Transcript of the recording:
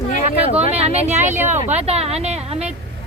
આખા ગામે અમે ન્યાય લેવા ઊભા હતા અને અમે.